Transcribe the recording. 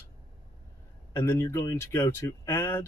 And then you're going to go to Add.